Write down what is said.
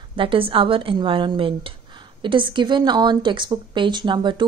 That is our environment. It is given on textbook page number